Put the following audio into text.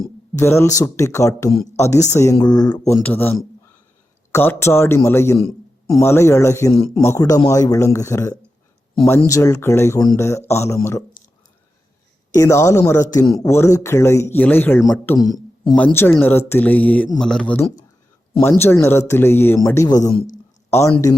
விரல் சுட்டி காட்டும் அதிசயங்களுள் ஒன்றுதான் காற்றாடி மலையின் மலையழகின் மகுடமாய் விளங்குகிற மஞ்சள் கிளை கொண்ட ஆலமரம். இந்த ஆலமரத்தின் ஒரு கிளை இலைகள் மட்டும் மஞ்சள் நிறத்திலேயே மலர்வதும் மஞ்சள் நிறத்திலேயே மடிவதும் ஆண்டின்